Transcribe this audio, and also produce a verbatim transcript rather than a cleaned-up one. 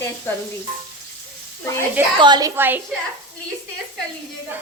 Test करूंगी, तो ये disqualified. Chef, please test कर लीजिएगा।